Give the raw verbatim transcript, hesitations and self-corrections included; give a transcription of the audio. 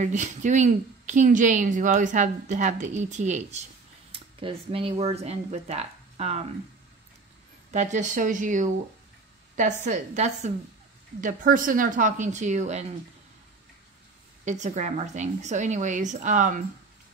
You're doing King James, you always have to have the E T H because many words end with that. Um, that just shows you that's the, that's the, the person they're talking to, and it's a grammar thing. So anyways, um,